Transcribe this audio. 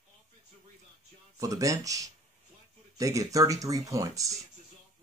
For the bench, they get 33 points.